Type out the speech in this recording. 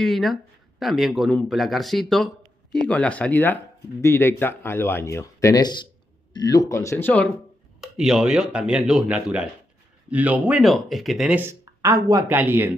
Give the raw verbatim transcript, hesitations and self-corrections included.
Divina, también con un placarcito y con la salida directa al baño. Tenés luz con sensor y obvio también luz natural. Lo bueno es que tenés agua caliente.